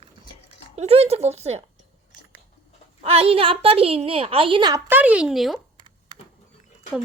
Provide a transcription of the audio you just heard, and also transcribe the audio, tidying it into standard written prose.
조인트가 없어요. 아, 얘네 앞다리에 있네. 아, 얘네 앞다리에 있네요.